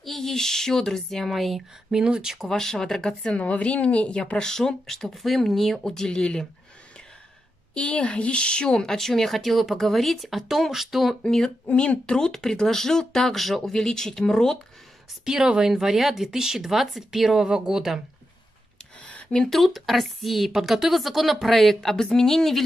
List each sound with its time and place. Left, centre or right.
0.0 s speech: centre
1.9 s speech: centre
2.3 s speech: centre
7.7 s speech: centre
11.2 s speech: centre
11.7 s speech: centre
15.2 s speech: centre
19.0 s a sound: centre
19.5 s a woman's voice: centre